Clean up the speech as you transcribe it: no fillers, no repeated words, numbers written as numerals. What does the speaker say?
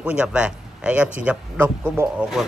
Quốc nhập về. Đấy, em chỉ nhập độc có bộ của.